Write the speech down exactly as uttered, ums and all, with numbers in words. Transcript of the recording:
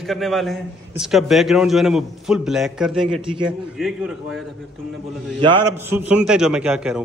करने वाले हैं। इसका बैकग्राउंड जो है ना वो फुल ब्लैक कर देंगे, ठीक है। ये क्यों रखवाया था फिर तुमने बोला था? यार अब सु, सुनते जो मैं क्या कह रहा हूँ।